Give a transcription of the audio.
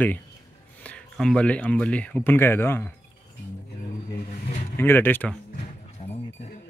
ಅಂಬಲಿ ಅಂಬಲಿ ಉಪ್ಪಿನಕಾಯಿ ಅದು ಹೆಂಗಿದೆ ಟೇಸ್ಟು? ಚೆನ್ನಾಗೈತೆ.